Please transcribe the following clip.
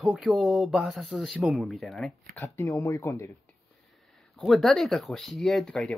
東京 VS シモムみたいなね、勝手に思い込んでるっていう。ここで誰かこう知り合いとかいれ